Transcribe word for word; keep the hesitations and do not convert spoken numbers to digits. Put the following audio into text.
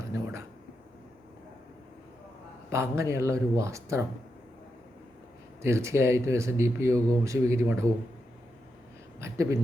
അറിഞ്ഞുകൂടാ. അപ്പം അങ്ങനെയുള്ള ഒരു വസ്ത്രം തീർച്ചയായിട്ടും S N D P യോഗവും ശിവഗിരി മഠവും മറ്റ്.